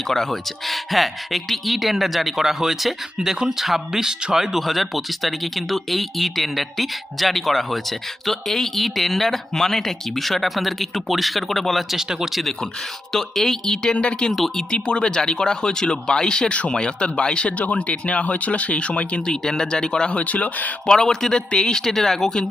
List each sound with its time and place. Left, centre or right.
0.1 s speech: centre
0.7 s speech: centre
4.5 s speech: centre
11.9 s speech: centre
12.3 s speech: centre
14.7 s speech: left
16.5 s speech: left
17.6 s speech: left
18.2 s speech: left
19.7 s speech: left
20.1 s speech: left
20.8 s speech: centre